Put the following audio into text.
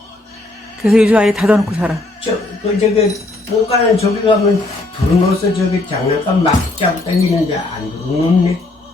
그래서 요즘 아예 닫아놓고 살아. 저기, 못 가는 저기 가면 두루놓아서 저기 장난감 막 잡고 다니는데 안 두루놓네.